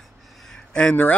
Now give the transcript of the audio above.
And they're